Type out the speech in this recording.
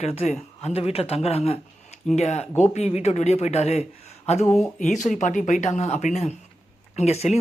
எடுத்து அந்த வீட்டில் தங்குறாங்க. இங்கே கோபி வீட்டை விட்டு வெளியே போயிட்டாரு, அதுவும் ஈஸ்வரி பாட்டி போயிட்டாங்க அப்படின்னு இங்கே செலின்.